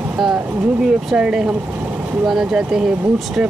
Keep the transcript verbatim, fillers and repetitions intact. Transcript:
जो भी वेबसाइट है हम खुलवाना चाहते हैं, बूटस्ट्रैप।